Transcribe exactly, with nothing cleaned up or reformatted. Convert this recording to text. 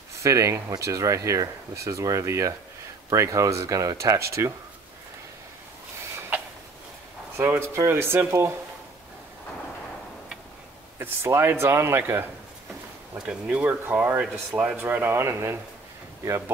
Fitting, which is right here. This is where the uh, brake hose is gonna attach to. So it's fairly simple. It slides on like a like a newer car. It just slides right on, and then you have